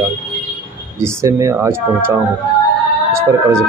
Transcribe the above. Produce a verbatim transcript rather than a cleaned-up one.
जिससे मैं आज पहुँचा हूँ, उस पर कर्ज।